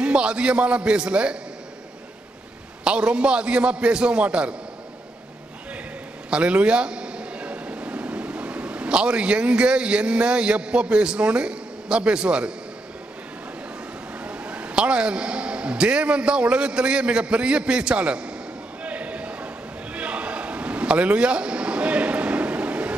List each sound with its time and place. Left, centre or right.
0.0 s a man's voice: centre
2.8 s a man's voice: centre
6.3 s speech: centre
14.2 s a man's voice: right
18.9 s a sound: right